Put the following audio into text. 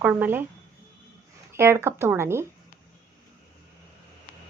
ಕೊಂಡ್ಮೇಲೆ 2 cup ತೊಗೊಂಡನಿ.